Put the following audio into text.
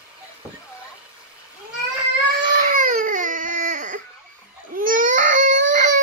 No.